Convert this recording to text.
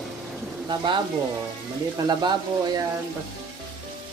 Lababo. Maliit na lababo, ayan. Tapos,